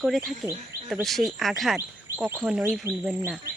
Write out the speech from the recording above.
করে থাকে, তবে সেই আঘাত কখনোই ভুলবেন না।